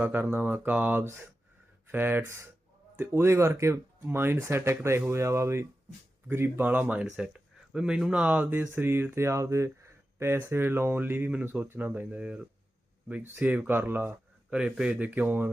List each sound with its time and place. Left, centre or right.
0.0 s speech: right
14.5 s speech: centre